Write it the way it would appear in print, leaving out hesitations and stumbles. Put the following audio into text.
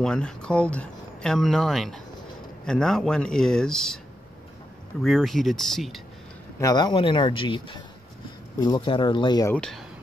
One called M9, and that one is rear heated seat. Now that one in our Jeep, we look at our layout.